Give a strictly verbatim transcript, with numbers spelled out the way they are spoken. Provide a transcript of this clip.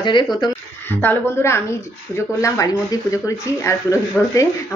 বছরের প্রথম। তাহলে বন্ধুরা আমি পুজো করলাম, বাড়ির মধ্যেই পুজো করেছি। আর পুরোহিত বলতে।